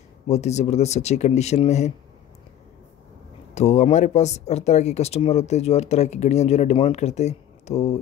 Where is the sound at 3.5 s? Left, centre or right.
Left.